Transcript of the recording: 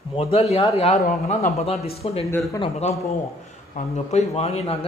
முதல் யார் யார் வாங்கினா நம்ம தான் டிஸ்கவுண்ட் எங்கே இருக்கோ நம்ம தான் போவோம். அங்கே போய் வாங்கி நாங்கள்.